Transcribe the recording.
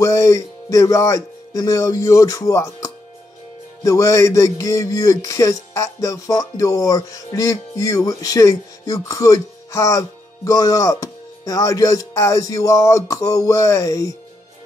Way they ride the middle of your truck, the way they give you a kiss at the front door, leave you wishing you could have gone up, and I just as you walk away.